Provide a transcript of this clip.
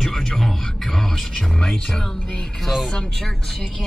Oh gosh, Jamaica. Jamaica, some jerk chicken.